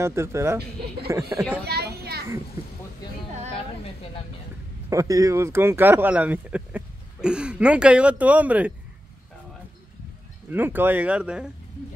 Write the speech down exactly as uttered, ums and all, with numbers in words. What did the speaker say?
No te esperaba. Sí, busqué otro. Busqué un carro y me fui a la mierda. Oye, buscó un carro a la mierda. Nunca llegó tu hombre. Cabal. Nunca va a llegar, ¿eh?